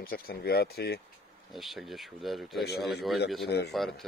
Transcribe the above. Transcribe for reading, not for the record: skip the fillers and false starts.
W ten wiatr i Jeszcze gdzieś uderzył tego, ale gołębie są uparte.